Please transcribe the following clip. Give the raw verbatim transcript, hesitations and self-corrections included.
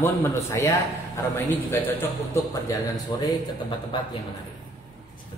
Namun menurut saya aroma ini juga cocok untuk perjalanan sore ke tempat-tempat yang menarik.